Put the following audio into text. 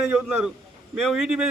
చెబుతున్నారు. మేము ఈటీపీ.